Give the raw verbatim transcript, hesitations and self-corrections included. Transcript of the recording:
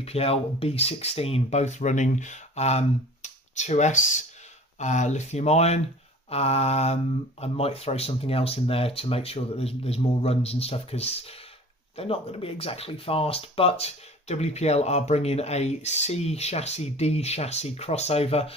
P L B sixteen, both running um, two S uh, lithium ion. Um, I might throw something else in there to make sure that there's, there's more runs and stuff, because they're not gonna be exactly fast, but W P L are bringing a C chassis, D chassis crossover.